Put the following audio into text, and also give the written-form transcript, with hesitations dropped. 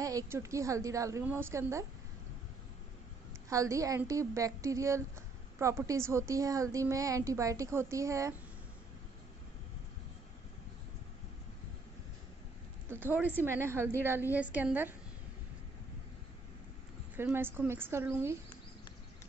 एक चुटकी हल्दी डाल रही हूँ मैं उसके अंदर। हल्दी anti bacterial properties होती है, हल्दी में एंटीबायोटिक होती है। तो थोड़ी सी मैंने हल्दी डाली है इसके अंदर। फिर मैं इसको मिक्स कर लूँगी।